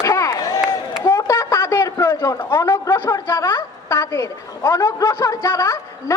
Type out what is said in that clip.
হ্যাঁ, কোটা তাদের প্রয়োজন, অনগ্রসর যারা তাদের, অনগ্রসর যারা না।